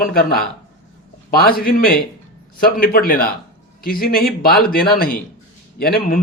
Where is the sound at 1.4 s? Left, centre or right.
Left.